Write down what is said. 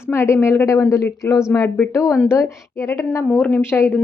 ಮಾಡಿ ಮೇಲ್ಗಡೆ ಒಂದು ಲಿಡ್ ಕ್ಲೋಸ್ ಮಾಡಿಬಿಟ್ಟು ಒಂದು 2ರಿಂದ 3 ನಿಮಿಷ ಇದನ್ನು.